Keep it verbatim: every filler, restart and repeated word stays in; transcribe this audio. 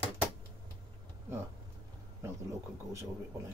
Oh, no, the loco goes over it when I